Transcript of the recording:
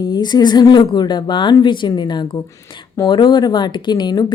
ఈ సీజన్లో కూడా బాగా అనిపించింది నాకు. మోరోవర్ వాటికి నేను.